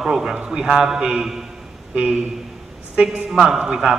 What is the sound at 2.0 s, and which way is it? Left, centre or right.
Speech, right.